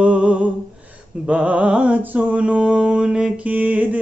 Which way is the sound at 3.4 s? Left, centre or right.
Right.